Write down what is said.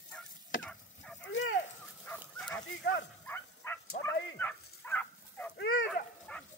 Matikan. Bota aí. Ida.